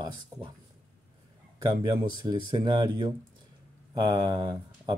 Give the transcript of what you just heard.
Pascua. Cambiamos el escenario a